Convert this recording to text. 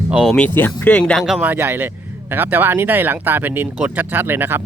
โอ้มีเสียงเพลงดังเข้ามาใหญ่เลยนะครับ แต่ว่าอันนี้ได้หลังตาแผ่นดินกดชัดๆเลยนะครับ